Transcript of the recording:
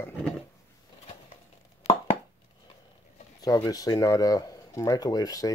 It's obviously not a microwave safe.